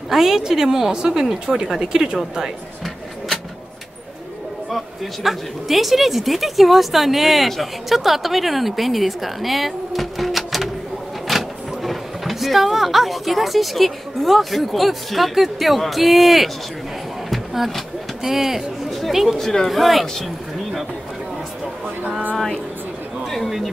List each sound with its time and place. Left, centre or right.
0.1 s a woman's voice: centre
4.6 s speech: centre
17.3 s drawer open or close: centre
18.2 s speech: centre
23.3 s a sound: centre